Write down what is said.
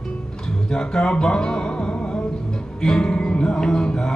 Tudo acabado e nada.